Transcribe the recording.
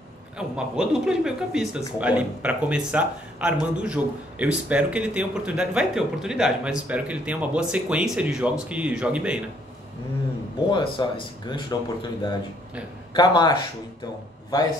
É uma boa dupla de meio-campistas ali para começar armando o jogo. Eu espero que ele tenha oportunidade, vai ter oportunidade, mas espero que ele tenha uma boa sequência de jogos que jogue bem, né? Bom esse gancho da oportunidade. É. Camacho, então, vai.